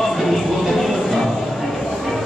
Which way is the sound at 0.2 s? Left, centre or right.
Centre.